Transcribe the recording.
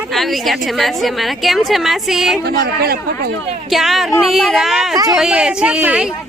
આવી ગયા છે માસી અમારા. કેમ છે માસી? ક્યારની રાહ જોઈએ છીએ.